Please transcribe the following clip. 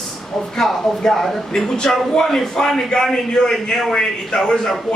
Of God Ni kuchagua ni fani gani ndiyo yenyewe itaweza kuwa.